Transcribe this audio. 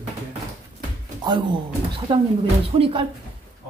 아이고, 사장님이 그냥 손이 깔.